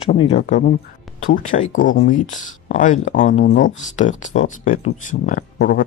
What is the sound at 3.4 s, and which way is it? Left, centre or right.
Speech, left.